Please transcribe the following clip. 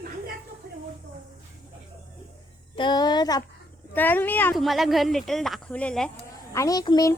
तर मी तुम्हाला घर लिटल दाखवलेलं आहे आणि एक मेन.